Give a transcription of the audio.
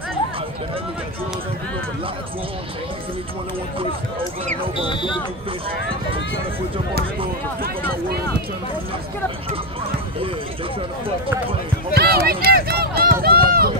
They had me got drugs, I'm giving a lot to them. They asking me 21 questions over and over and do the confession. They tryna switch up on the story, to fuck up my words, they tryna finesse me. Yeah, they tryna fuck the plan.